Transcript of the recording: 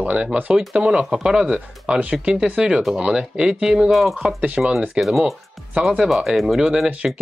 とかね、そういったものはかからず、出金手数料とかもね、ATM 側はかかってしまうんですけども、探せば、無料でね、出金